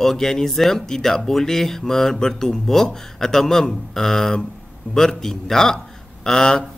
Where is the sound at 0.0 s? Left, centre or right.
Centre.